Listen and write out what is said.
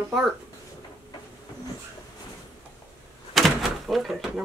Apart. Okay, now.